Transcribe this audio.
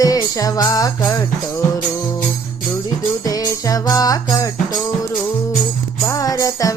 ದೇಶವ ಕಟ್ಟೋರು, ದುಡಿದು ದೇಶವ ಕಟ್ಟೋರು, ಭಾರತ.